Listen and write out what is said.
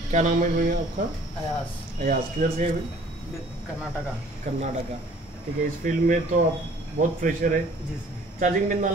क्या नाम है भैया आपका? अयाज। अयाज, किधर से है भाई? कर्नाटका। कर्नाटका, ठीक है। इस फील्ड में तो आप बहुत फ्रेशर है। जी सर। Charging pin.